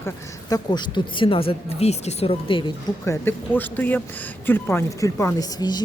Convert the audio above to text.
Також тут ціна за 249 букетик коштує. Тюльпанів, тюльпани свіжі.